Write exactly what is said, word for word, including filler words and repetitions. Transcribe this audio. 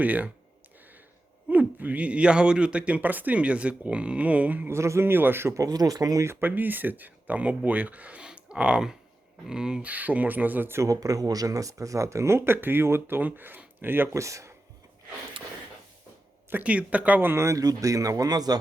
Ну, я говорю таким простим язиком. Ну, зрозуміло, що по-взрослому їх повісять, там обоїх. А м, що можна за цього Пригожина сказати? Ну, такий от он якось. Такий, така вона людина, вона.